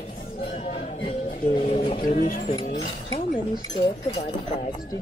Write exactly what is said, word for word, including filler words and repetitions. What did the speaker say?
So, finish pay. How many store-provided bags did